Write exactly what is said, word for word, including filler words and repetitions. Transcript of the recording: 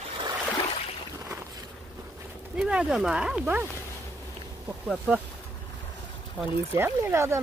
Des vers de mer, ben, pourquoi pas? On les aime, les vers de